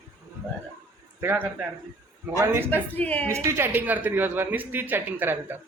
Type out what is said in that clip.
बरं. ते काय करते आरती? मोबाईल. बसली आहे. नुसती चॅटिंग करते दिवसभर, नुसती चॅटिंग करायला.